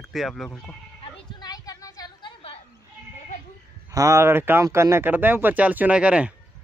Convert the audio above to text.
सकते हैं आप लोगों को। अभी चुनाई करना चालू करें, हाँ, अगर काम करना कर दें ऊपर चाल चुनाई करें।